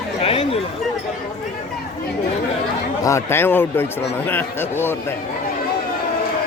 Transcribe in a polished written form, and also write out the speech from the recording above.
Time out வச்சிடணும், over time.